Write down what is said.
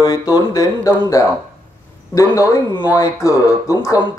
Tuôn đến đông đảo, đến nỗi ngoài cửa cũng không.